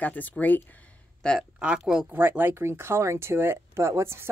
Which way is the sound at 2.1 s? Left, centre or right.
Right.